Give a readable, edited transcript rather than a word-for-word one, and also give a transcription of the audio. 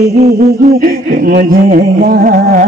कि मुझे।